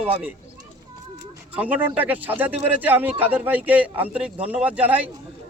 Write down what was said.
ভাবে সংগঠনটাকে সাজাতে পেরেছে। আমি কাদের ভাইকে আন্তরিক ধন্যবাদ জানাই।